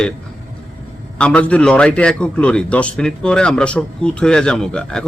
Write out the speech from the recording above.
আমরা যদি লড়াইটা একক লড়ি, 10 মিনিট পরে আমরা সব কুত হয়ে যাবো। এখন।